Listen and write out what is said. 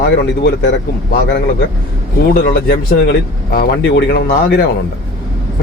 ആഗ്രഹമുണ്ട് ഇതുപോലെ തിരക്കും വാഹനങ്ങളൊക്കെ കൂടുതലുള്ള ജംഗ്ഷനുകളിൽ വണ്ടി ഓടിക്കണമെന്ന് ആഗ്രഹങ്ങളുണ്ട്.